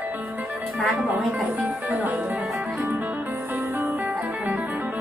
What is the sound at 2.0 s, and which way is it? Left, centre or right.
Music, right.